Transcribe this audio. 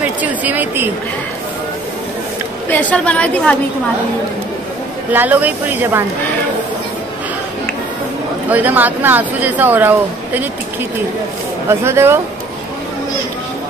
मिर्ची उसी में थी। स्पेशल बनवाई थी भाभी तुम्हारे लिए। लाल हो गई पूरी जबान और एकदम आंख में आंसू जैसा हो रहा हो, इतनी तीखी थी। असो देखो।